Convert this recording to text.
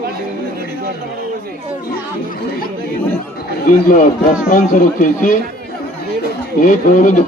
దీంట్లో dress sponsor వచ్చేసి ఏ గోవింద్.